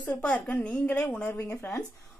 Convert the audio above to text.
சுறுசுறுப்பாக இருக்குன்னு நீங்களே உணர்வீங்க ஃப்ரெண்ட்ஸ்.